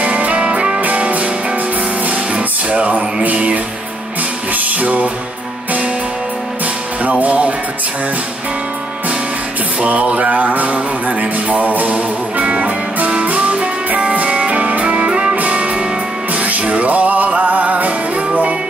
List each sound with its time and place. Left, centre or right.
0.0 s music: right
7.0 s music: right
9.8 s music: right